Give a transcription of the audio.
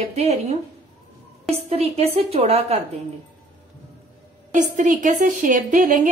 दे रही हूँ, इस तरीके से चौड़ा कर देंगे, इस तरीके से शेप दे लेंगे।